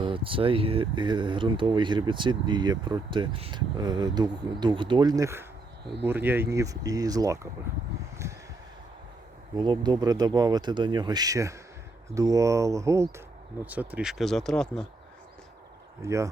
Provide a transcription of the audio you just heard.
Цей ґрунтовий гербіцид діє проти двохдольних бур'янів і злакових. Було б добре додати до нього ще Dual Gold, але це трішки затратно. Я